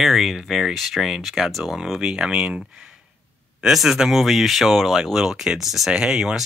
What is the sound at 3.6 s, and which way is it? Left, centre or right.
Speech, centre.